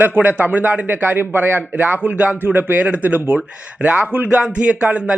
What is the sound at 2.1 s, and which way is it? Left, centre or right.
Speech, right.